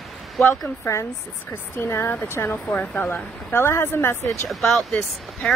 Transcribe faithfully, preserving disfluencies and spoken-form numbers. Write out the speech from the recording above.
Welcome, friends. It's Christina, the Channel four Afella. Afella has a message about this apparent.